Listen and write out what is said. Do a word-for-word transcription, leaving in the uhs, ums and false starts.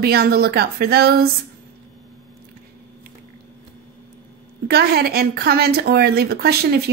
Be on the lookout for those. Go ahead and comment or leave a question if you